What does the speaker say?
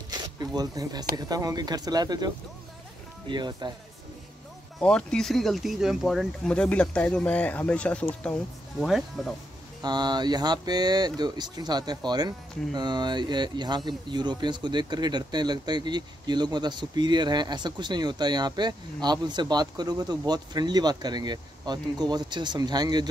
फिर बोलते हैं पैसे ख़त्म हो गए, घर से लाए थे जो, ये होता है। और तीसरी गलती जो इम्पोर्टेंट मुझे भी लगता है, जो मैं हमेशा सोचता हूँ, वो है, बताओ। हाँ, यहाँ पे जो स्टूडेंट्स आते हैं फॉरेन, यहाँ के यूरोपियंस को देख करके डरते हैं, लगता है कि ये लोग मतलब सुपीरियर हैं। ऐसा कुछ नहीं होता है यहाँ पे। आप उनसे बात करोगे तो बहुत फ्रेंडली बात करेंगे और तुमको बहुत अच्छे से समझाएंगे।